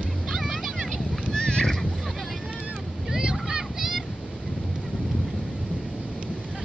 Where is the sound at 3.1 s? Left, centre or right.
Right.